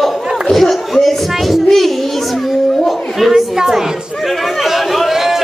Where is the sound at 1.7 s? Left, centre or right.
Centre.